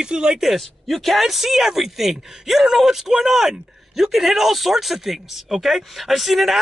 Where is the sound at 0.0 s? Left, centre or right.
Right.